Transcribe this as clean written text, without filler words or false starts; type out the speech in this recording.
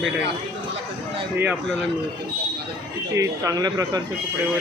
आहे, हे आपल्याला मिळते. किती चांगल्या प्रकारचे कपडे वगैरे.